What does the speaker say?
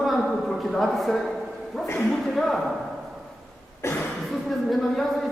Ранку прокидатися, просто бути рядом. Ісус не нав'язує.